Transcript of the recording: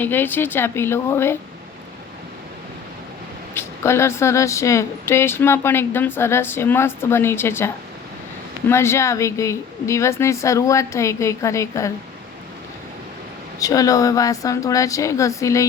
ગઈ છે, ચા પી લો હવે. કલર સરસ છે, ટેસ્ટમાં પણ એકદમ સરસ છે, મસ્ત બની છે ચા. મજા આવી ગઈ, દિવસની શરૂઆત થઈ ગઈ ખરેખર. ચલો, હવે વાસણ થોડા છે, ઘસી લઈએ.